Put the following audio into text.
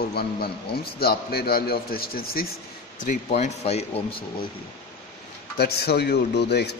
ohms. The applied value of resistance is 3.5 ohms over here. That's how you do the